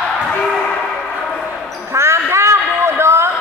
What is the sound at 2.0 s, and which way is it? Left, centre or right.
Basketball bounce, right.